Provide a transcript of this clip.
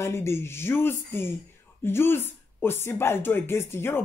Dey use Osinbajo against the Yoruba.